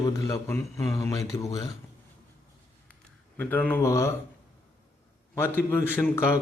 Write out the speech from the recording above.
बद्दल आपण माहिती बघूया. मित्रांनो बघा, माती परीक्षण का?